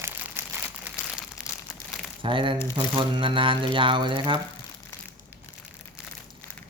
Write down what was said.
ใช้กันทนๆนานๆยาวๆไปนะครับ